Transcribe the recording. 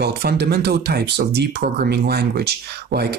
About fundamental types of D programming language, like